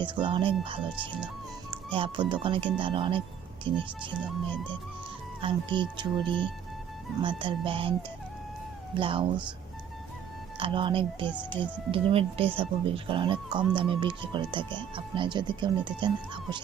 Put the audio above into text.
ড্রেসগুলো অনেক ভালো ছিল। এই আপুর দোকানে কিন্তু আরও অনেক জিনিস ছিল মেয়েদের, আংটি, চুড়ি, মাথার ব্যান্ড, ব্লাউজ, আরও অনেক dress, readymade dress আপু বিক্রি করে, অনেক কম দামে বিক্রি করে থাকে। আপনারা যদি কেউ নিতে চান আপুর।